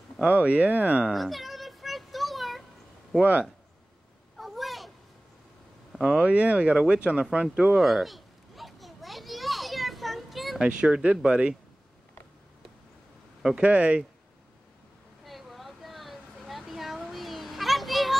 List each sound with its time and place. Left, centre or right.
0.2 s speech: centre
1.1 s a sound: centre
4.4 s a sound: centre
5.9 s speech: centre
6.2 s speech: centre
7.8 s children playing: centre
10.6 s speech: centre
13.6 s speech: centre
15.2 s a sound: centre